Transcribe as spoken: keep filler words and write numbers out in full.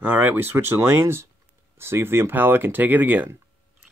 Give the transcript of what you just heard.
Alright, we switch the lanes. See if the Impala can take it again.